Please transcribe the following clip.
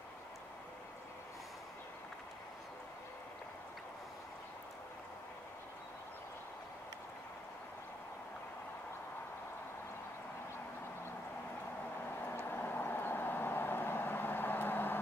(no speech)